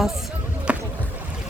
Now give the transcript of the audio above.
Клас.